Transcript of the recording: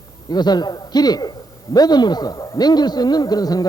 이것을 길이 모범으로서 남길 수 있는 그런 선거.